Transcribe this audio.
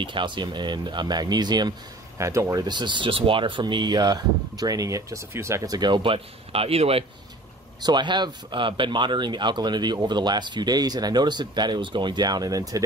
Calcium and magnesium. Don't worry, this is just water from me draining it just a few seconds ago. But either way, so I have been monitoring the alkalinity over the last few days, and I noticed that it was going down. And then today,